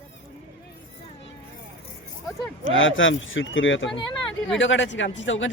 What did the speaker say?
हा, थांब, शूट करूया आता. व्हिडिओ काढायची का आमची चौघांची?